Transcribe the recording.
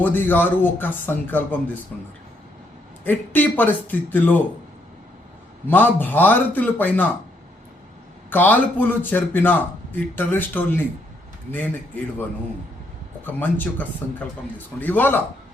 మోదీ గారు ఒక సంకల్పం తీసుకున్నారు. ఎట్టి పరిస్థితిలో మా భారతీయుల పైన కాల్పులు జరిపిన ఈ టెర్రరిస్టుల్ని నేను ఏడవను. ఒక మంచి ఒక సంకల్పం తీసుకోండి. ఇవాళ.